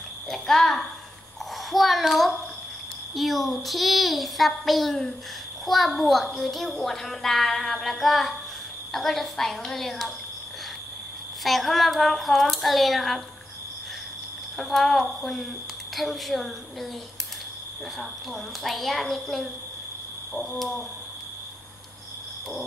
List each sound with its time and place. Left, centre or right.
0.3 s a sound: centre
1.7 s a child's voice: centre
11.4 s a child's voice: centre
14.6 s a child's voice: centre
17.9 s a child's voice: centre